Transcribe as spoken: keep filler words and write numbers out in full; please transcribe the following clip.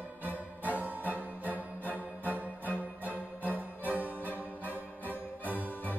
(no speech)